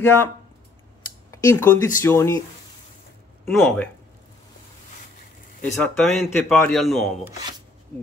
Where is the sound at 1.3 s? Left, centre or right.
Centre.